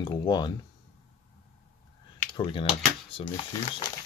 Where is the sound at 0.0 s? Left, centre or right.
Centre.